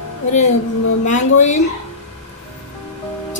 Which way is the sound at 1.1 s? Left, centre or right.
Centre.